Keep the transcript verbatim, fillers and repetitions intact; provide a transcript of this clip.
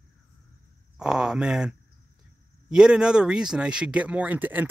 Oh, man. Yet another reason I should get more into